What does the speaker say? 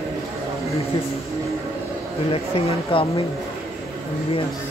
This is relaxing and calming ambience.